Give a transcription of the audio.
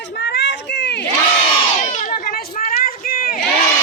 మహారాజ్ కి, బోలో గణేష్ మహారాజ్ కి.